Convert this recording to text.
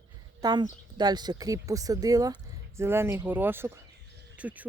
Там далі кріп посадила, зелений горошок чуть-чуть.